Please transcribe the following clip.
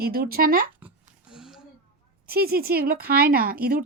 ইঁদুর ছানা, ছি ছি ছি, এগুলো খায় না ইঁদুর।